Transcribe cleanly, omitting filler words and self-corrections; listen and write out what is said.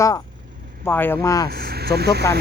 ก็ปล่อยออกมาสมทบกัน